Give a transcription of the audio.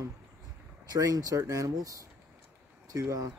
Train certain animals to